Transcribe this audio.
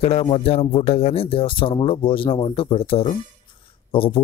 ఇక్కడ మధ్యాహ్నం పూట కానీ దేవస్థానంలో భోజనం అంటూ పెడతారు. ఒక పూట.